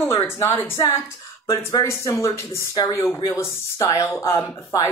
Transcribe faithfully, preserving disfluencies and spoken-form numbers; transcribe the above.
It's not exact, but it's very similar to the Stereo Realist style um, five.